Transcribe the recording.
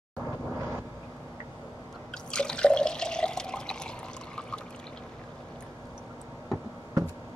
(no speech)